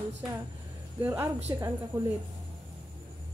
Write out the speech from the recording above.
Siya. Garo arog siya kaan kakulit.